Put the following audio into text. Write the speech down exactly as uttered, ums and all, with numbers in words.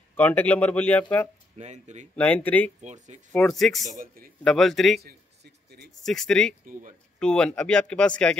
Contact number बोलिए आपका। Nine three nine three four six four six double three double three six three six three two one. two one. अभी आपके पास क्या क्या?